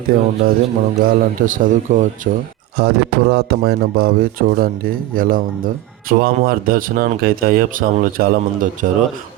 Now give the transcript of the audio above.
ఉండదు, మనం కావాలంటే చదువుకోవచ్చు. అది పురాతనమైన బావి, చూడండి ఎలా ఉందో. స్వామివారి దర్శనానికి అయితే అయ్యప్ప స్వాములు చాలా మంది వచ్చారు.